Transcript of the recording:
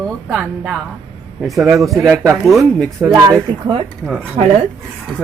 कांदा, हे सगळ्या गोष्टी त्यात टाकून मिक्सर लाल तिखट, हळद.